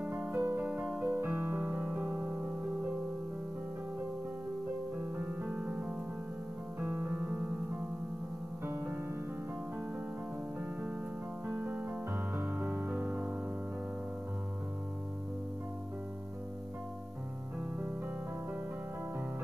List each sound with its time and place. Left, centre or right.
0.0 s music: right
1.2 s music: right
4.9 s music: right
8.6 s music: right
11.4 s music: right